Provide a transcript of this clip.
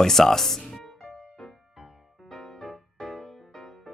Sauce.